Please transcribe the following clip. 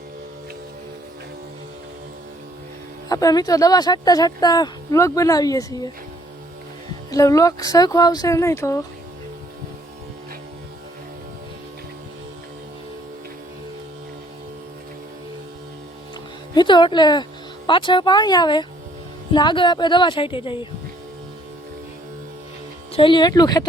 આપણે મિત્રો દવા છાંટતા છાંટતા બ્લોગ બનાવીએ છીએ, એટલે બ્લોગ સરખો આવશે નહીં તો. મિત્રો, એટલે પાછળ પાણી આવે અને આગળ આપણે દવા છાંટી જઈએ. ચાલીએ એટલું ખેતર.